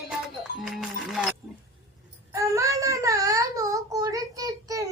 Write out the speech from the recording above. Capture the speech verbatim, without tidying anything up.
ಹ್ಮ್. ಅಮ್ಮ, ನಾನು ಹಾಲು ಕುಡಿತಿರ್ತೇನೆ.